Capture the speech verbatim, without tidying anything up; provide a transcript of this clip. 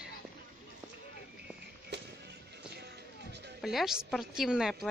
Пляж, спортивная площадка.